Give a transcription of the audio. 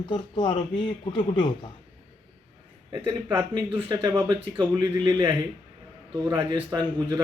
तर तो आरोपी कुठे कुठे होता? त्यांनी प्राथमिकदृष्ट्या त्याबाबतची कबुली दिलेली आहे. तो राजस्थान, गुजरात.